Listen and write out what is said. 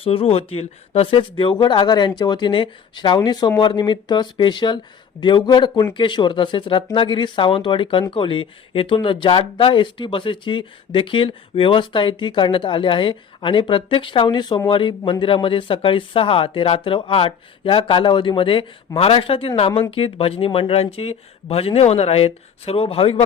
सुरू होतील. तसेच देवगड आगार यांच्या वतीने श्रावणी सोमवार निमित्त स्पेशल देवगड कुणकेश्वर तसेच रत्नागिरी, सावंतवाडी, कणकवली येथून जादा ST बसेसची देखील व्यवस्था आहे ती करण्यात आली आहे. आणि प्रत्येक श्रावणी सोमवारी मंदिरामध्ये सकाळी 6 ते रात्र 8 या कालावधीमध्ये महाराष्ट्रातील नामांकित भजनी मंडळांची भजने होणार आहेत. सर्व भाविक.